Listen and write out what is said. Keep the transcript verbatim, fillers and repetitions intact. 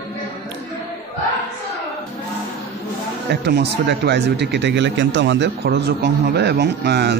একটা মসফেট একটা আইজিবিটি কেটে গেলে কিন্তু আমাদের খরচও কম হবে এবং।